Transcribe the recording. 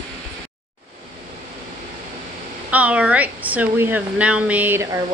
All right, so we have now made our